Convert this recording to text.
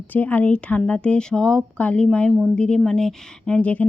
আর এই ঠান্ডাতে সব কালী মায়ের মন্দিরে মানে যেখানে।